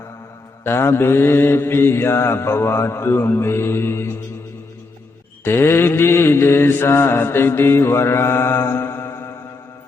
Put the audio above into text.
sabbe piyā bhavantu me. Diṭṭhi tejā diṭṭhivarā.